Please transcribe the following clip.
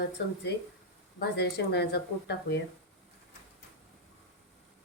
चमचे भाजलेल्या शेंगदाण्याचा कूट टाकूया.